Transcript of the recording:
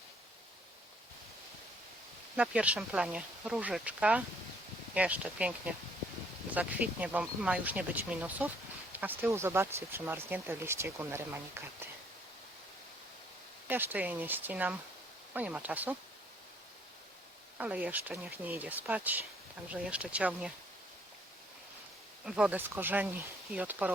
Na pierwszym planie różyczka. Jeszcze pięknie zakwitnie, bo ma już nie być minusów. A z tyłu zobaczcie przymarznięte liście Gunnery manikaty. Jeszcze jej nie ścinam, bo nie ma czasu. Ale jeszcze niech nie idzie spać. Także jeszcze ciągnie wodę z korzeni i odporą.